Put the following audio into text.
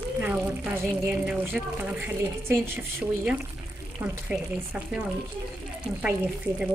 ها هو الطاجين ديالنا وجد، غنخليه حتى ينشف شوية ونطفي عليه صافي ونطيب فيه دابا.